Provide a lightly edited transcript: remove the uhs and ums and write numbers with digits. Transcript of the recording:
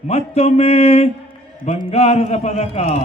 ಮತ್ತೊಮ್ಮೆ ಬಂಗಾರದ ಪದಕ.